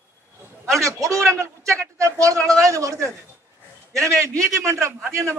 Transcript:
அதனுடைய கொடூரங்கள் உச்சகட்டத்தை போறதுனாலதான் இது வருது. எனவே நீதிமன்றம் அதையும் நம்ம.